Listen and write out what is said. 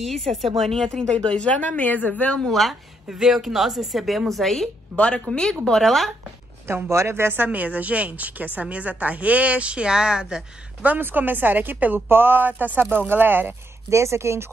Isso, a semaninha 32 já na mesa. Vamos lá ver o que nós recebemos aí? Bora comigo? Bora lá? Então, bora ver essa mesa, gente, que essa mesa tá recheada. Vamos começar aqui pelo porta-sabão, galera. Desse aqui a gente